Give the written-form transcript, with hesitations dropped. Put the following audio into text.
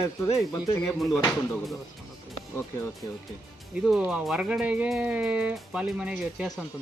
ಇರ್ತದೆ, ಮತ್ತೆ ಹಿಂಗೆ ಮುಂದುವರ್ಸ್ಕೊಂಡು ಹೋಗೋದು. Okay okay okay. ಇದು ಹೊರಗಡೆಗೆ ಪಾಲಿ ಮನೆಗೆ ವ್ಯತ್ಯಾಸ ಅಂತ.